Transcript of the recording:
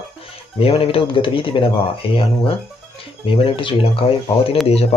මේ වන විට උද්ගත වී තිබෙනවා. ඒ අනුව මේ වන විට ශ්‍රී ලංකාවේ පවතින.